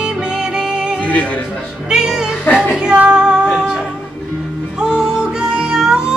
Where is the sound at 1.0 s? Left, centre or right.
Left.